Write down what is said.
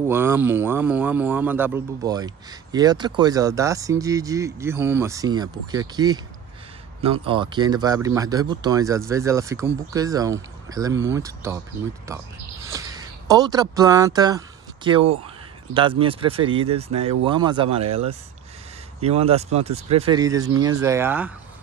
Amo, amo, amo, amo a W Boy. E é outra coisa, ela dá assim de rumo, assim, é porque aqui, não, ó, aqui ainda vai abrir mais dois botões. Às vezes ela fica um buquezão. Ela é muito top, muito top. Outra planta que eu, das minhas preferidas, né? Eu amo as amarelas. E uma das plantas preferidas minhas é a...